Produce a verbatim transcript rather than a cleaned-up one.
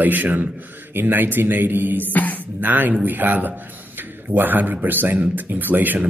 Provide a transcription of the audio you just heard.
In nineteen eighty-nine, we had one hundred percent inflation.